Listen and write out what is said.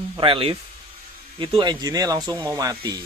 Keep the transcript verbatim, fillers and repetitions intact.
Relief itu engine-nya langsung mau mati.